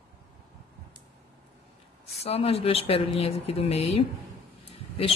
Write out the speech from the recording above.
Só nas duas perolinhas aqui do meio. Deixo